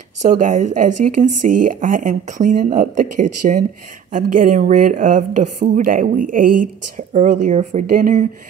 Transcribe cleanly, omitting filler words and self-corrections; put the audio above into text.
So guys, as you can see, I am cleaning up the kitchen. I'm getting rid of the food that we ate earlier for dinner.